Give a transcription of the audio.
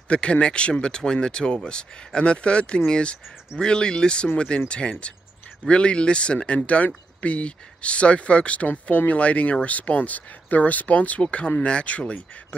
the connection between the two of us. And the third thing is really listen with intent. Really listen and don't be so focused on formulating a response. The response will come naturally. But